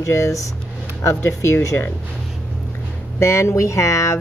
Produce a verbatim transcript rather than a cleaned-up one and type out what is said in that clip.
Of diffusion. Then we have